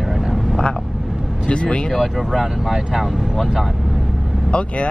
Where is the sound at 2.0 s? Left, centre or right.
Centre.